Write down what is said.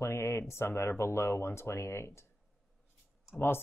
128, some that are below 128. I'm also